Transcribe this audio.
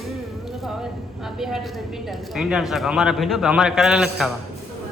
મને ભાવે. આ બે હાટુ થઈને ભીંડા. ભીંડાનું શાક અમારે ભીંડો, અમારે કરેલા નથી ખાવા.